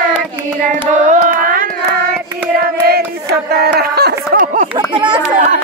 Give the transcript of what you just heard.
की रे 2 आना की रे मेरी 1700।